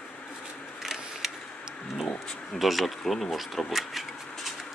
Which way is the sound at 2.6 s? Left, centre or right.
Centre.